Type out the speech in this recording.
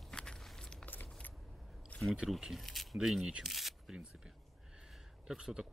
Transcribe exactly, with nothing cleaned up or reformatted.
Мыть руки. Да и нечем, в принципе. Так что такой.